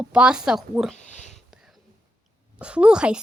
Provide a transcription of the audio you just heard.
Опа, Сахур. Слухай.